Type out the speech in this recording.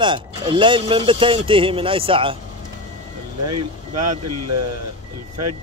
الليل من متى ينتهي؟ من أي ساعة؟ الليل بعد الفجر.